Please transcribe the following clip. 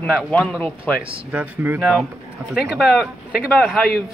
In that one little place. That smooth bump at the top. Think about how you've